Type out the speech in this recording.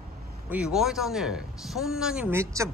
意外だね。そんなにめっちゃ。